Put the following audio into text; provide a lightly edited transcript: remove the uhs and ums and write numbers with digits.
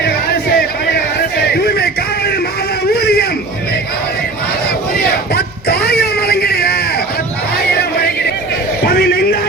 தூய்மை காவலர் மாத ஊதியம் 10,000 வழங்கிடுக. 15.